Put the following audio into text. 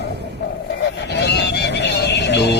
ดู